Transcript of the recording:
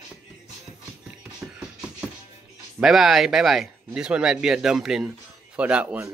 Bye bye, bye bye. This one might be a dumpling for that one.